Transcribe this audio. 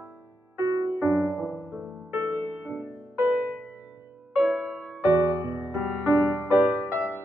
(no speech)